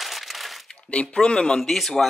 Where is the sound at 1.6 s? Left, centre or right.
Centre.